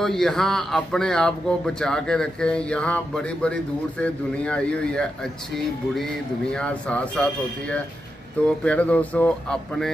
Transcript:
तो यहाँ अपने आप को बचा के रखें। यहाँ बड़ी बड़ी दूर से दुनिया आई हुई है, अच्छी बुरी दुनिया साथ साथ होती है। तो प्यारे दोस्तों, अपने।